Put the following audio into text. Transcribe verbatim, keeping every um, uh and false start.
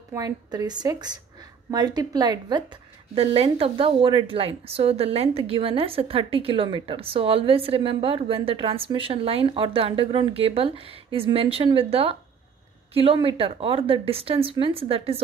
point three six multiplied with the length of the overhead line. So the length given is thirty kilometer. So always remember, when the transmission line or the underground cable is mentioned with the kilometer or the distance, means that is